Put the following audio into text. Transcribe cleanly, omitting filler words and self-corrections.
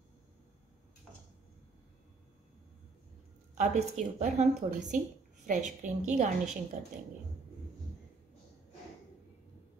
अब इसके ऊपर हम थोड़ी सी फ्रेश क्रीम की गार्निशिंग कर देंगे।